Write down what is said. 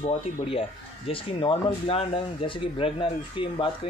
बहुत ही बढ़िया है। जिसकी नॉर्मल ब्रांड है जैसे कि बर्गनर, उसकी हम बात करें।